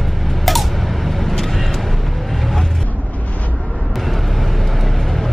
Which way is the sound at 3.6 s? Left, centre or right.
Left.